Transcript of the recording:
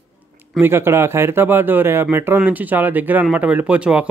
మీకు అక్కడ ఖైరతాబాద్ మెట్రో నుంచి చాలా దగ్గర అనమాట, వెళ్ళిపోవచ్చు.